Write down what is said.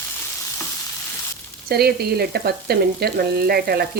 ചെറിയ തീയിലിട്ട് 10 മിനിറ്റ് നല്ലതായിട്ട് ഇളക്കി.